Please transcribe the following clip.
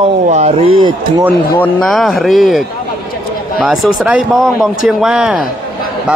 រាជធ្ងន់ធ្ងន់ណាស់រាជ។ បាទ សួស្តីបង បងជាងវ៉ា។ បាទ។